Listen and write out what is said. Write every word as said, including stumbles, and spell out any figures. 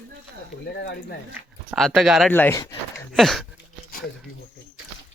आता गारडलाय.